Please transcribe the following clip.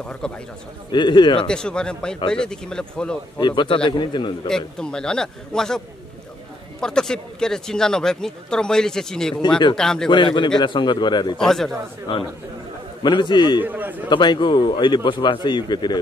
घरको भाइ रहेछ। र त्यसो भएर पहिल्यैदेखि मैले फलो बच्चादेखि नै चिन्नुहुन्छ? एकदम मैले होइन उहाँसँग प्रत्यक्ष के अरे चिन्जा नभए पनि तर मैले चाहिँ चिनेको उहाँको कामले कुनै कुनै बेला सङ्गत गरेर रहेछ। हजुर हजुर। भनेपछि तपाईँको अहिले बसोबास चाहिँ युकेतिर?